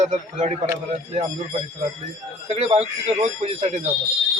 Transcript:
जातात. फुलवाडी परिसरातले, अणदूर परिसरातले सगळे भाविक तिथे रोज पूजेसाठी जातात.